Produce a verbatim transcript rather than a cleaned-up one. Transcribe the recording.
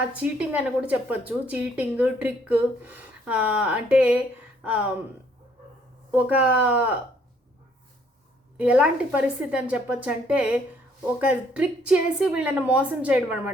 Cheating అని కూడా చెప్పొచ్చు. చీటింగ్, ట్రిక్ అంటే ఒక ఎలాంటి పరిస్థితి అని చెప్పొచ్చు అంటే ఒక ట్రిక్ చేసి వీళ్ళని మోసం చేయడం అనమాట.